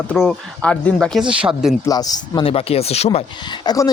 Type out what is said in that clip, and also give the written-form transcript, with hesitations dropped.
মাত্র 8 দিন বাকি আছে, 7 দিন প্লাস মানে বাকি আছে সময়। এখন।